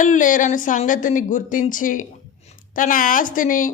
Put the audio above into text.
లేరను సంగతిని గుర్తించి తన ఆస్తిని.